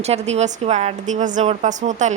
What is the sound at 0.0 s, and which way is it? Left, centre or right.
A woman's voice, right.